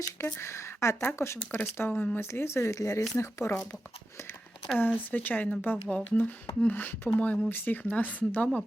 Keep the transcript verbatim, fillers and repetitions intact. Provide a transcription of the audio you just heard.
А також використовуємо з Лізою для різних поробок. Звичайно, бавовну, по-моєму, всіх нас вдома.